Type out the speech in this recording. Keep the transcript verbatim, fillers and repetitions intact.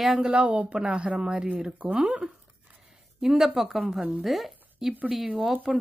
ட்ரையாங்கிளாக open ஆகிற மாதிரி இருக்கும். இந்த பக்கம் வந்து இப்படி ஓப்பன்.